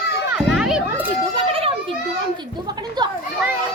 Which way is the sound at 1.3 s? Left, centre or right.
Right.